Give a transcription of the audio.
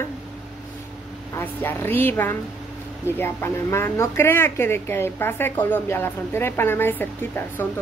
Hacia arriba, llegué a Panamá. No crea que de que pase de Colombia a la frontera de Panamá es cerquita, son